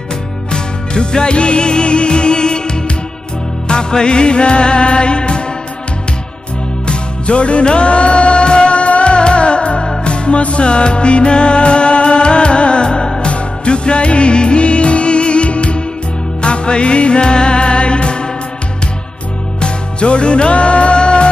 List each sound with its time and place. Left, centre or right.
0.5 s music: left
6.9 s music: left
19.6 s music: left